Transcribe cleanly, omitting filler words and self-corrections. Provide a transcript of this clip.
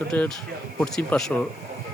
রিসোর্টের পশ্চিম পার্শ্ব।